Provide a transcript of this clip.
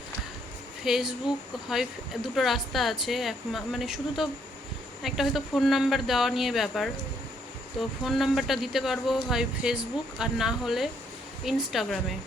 Facebook হয়, দুটো রাস্তা আছে, এক মানে শুধু তো একটা হয়তো ফোন নাম্বার দেওয়া নিয়ে ব্যাপার, তো ফোন নাম্বারটা দিতে পারবো হয় ফেসবুক আর না হলে ইনস্টাগ্রামে।